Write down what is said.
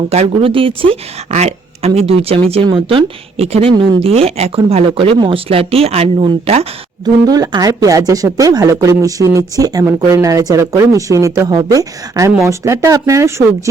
লঙ্কার গুঁড়ো দিয়েছি, আর আমি 2 চামচের মতন এখানে নুন দিয়ে এখন ভালো করে মশলাটি আর নুনটা ধুন্দুল আর পেঁয়াজের সাথে ভালো করে মিশিয়ে নিচ্ছি। এমন করে নাড়াচাড়া করে মিশিয়ে নিতে হবে। আর মশলাটা আপনারা সবজি